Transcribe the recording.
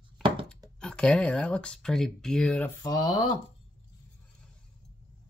Okay, that looks pretty beautiful.